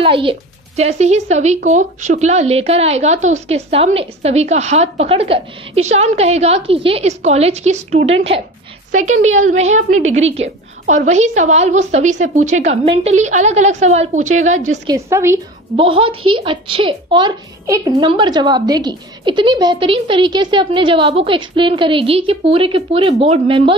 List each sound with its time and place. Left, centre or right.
0.0 s speech: right
14.9 s a woman's voice: centre
15.7 s speech: right